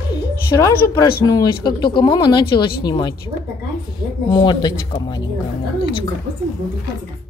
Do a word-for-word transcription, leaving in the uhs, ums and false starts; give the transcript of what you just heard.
Сразу проснулась, как только мама начала снимать. Вот такая секретная Мордочка маленькая, мордочка. Запустим внутрь котиков.